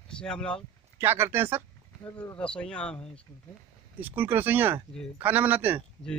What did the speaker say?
श्यामलाल। क्या करते हैं सर? रसोइया हैं स्कूल के। स्कूल के रसोइया हैं? जी। खाना बनाते हैं? जी।